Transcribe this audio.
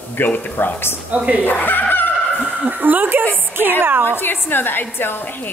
Go with the Crocs. Okay, yeah. Lucas came out. I want you guys to know that I don't hate.